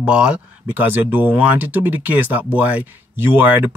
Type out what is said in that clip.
Ball, because you don't want it to be the case that, boy, you are the